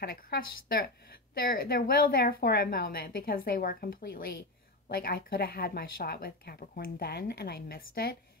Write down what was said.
Kind of crushed their will there for a moment because they were completely like, I could have had my shot with Capricorn then and I missed it.